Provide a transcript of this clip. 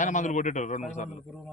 మందులు కొట్టేటారు 2-3 సార్లు. పురుగు.